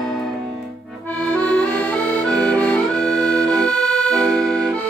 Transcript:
(no speech)